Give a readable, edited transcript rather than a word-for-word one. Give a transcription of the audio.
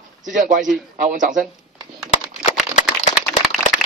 之间的关系。好，我们掌声。